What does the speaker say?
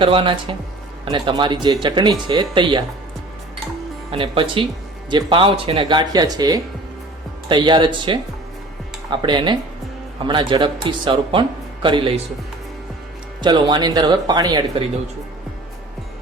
કરવાના છે અને તમારી જે ચટણી છે એ તૈયાર. અને પછી જે પાવ છે અને ગાંઠિયા છે એ તૈયાર જ છે. આપણે એને હમણાં ઝડપથી સર્વ પણ કરી લઈશું. ચલો, હું આની અંદર હવે પાણી એડ કરી દઉં છું.